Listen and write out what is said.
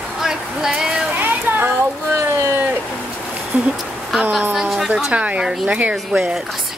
On a cloud. Oh, look. Oh, they're tired and their hair's wet.